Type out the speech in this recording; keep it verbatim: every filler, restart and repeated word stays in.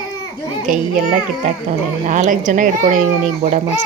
ಕೈಯೆಲ್ಲ ಕಿತ್ತಾಕ್ತವನೆ. ನಾಲ್ಕು ಜನ ಹಿಡ್ಕೊಂಡಿದ್ದೀವಿ ಇವನಿಗೆ ಬೋಡ ಮಾಡ್ಸೋಕೆ.